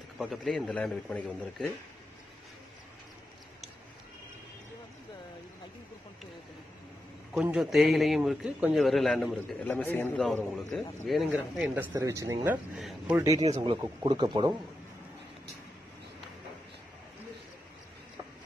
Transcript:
பக்கத்துலேயே இந்த லேண்ட் விற்பனைக்கு வந்திருக்கு. கொஞ்சம் தேயிலையும் இருக்குது, கொஞ்சம் வெறும் லேண்டும் இருக்குது. எல்லாமே சேர்ந்து தான் வரும் உங்களுக்கு. வேணுங்கிறவங்க இன்ட்ரெஸ்ட் தெரிவிச்சிருந்தீங்கன்னா ஃபுல் டீட்டெயில்ஸ் உங்களுக்கு கொடுக்கப்படும்.